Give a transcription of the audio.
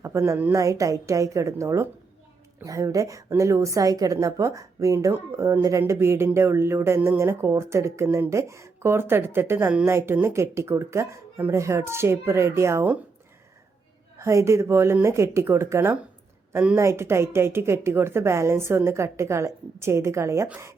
അപ്പോൾ നന്നായി ടൈറ്റായി കിടന്നോളും. ഞാനിവിടെ ഒന്ന് ലൂസായി കിടന്നപ്പോൾ വീണ്ടും ഒന്ന് രണ്ട് ബീഡിന്റെ ഉള്ളിലൂടെ ഒന്നിങ്ങനെ കോർത്തെടുക്കുന്നുണ്ട്. കോർത്തെടുത്തിട്ട് നന്നായിട്ടൊന്ന് കെട്ടിക്കൊടുക്കുക. നമ്മുടെ ഹേർട്ട് ഷേപ്പ് റെഡിയാവും. ഇതുപോലെ ഒന്ന് കെട്ടിക്കൊടുക്കണം. നന്നായിട്ട് ടൈറ്റായിട്ട് കെട്ടിക്കൊടുത്ത് ബാലൻസ് ഒന്ന് കട്ട് ചെയ്ത് കളയാം.